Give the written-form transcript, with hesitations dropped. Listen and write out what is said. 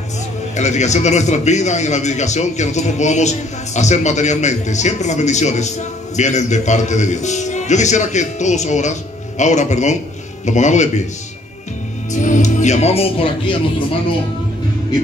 En la edificación de nuestras vidas y en la edificación que nosotros podamos hacer materialmente. Siempre las bendiciones vienen de parte de Dios. Yo quisiera que todos ahora, nos pongamos de pies. Y amamos por aquí a nuestro hermano.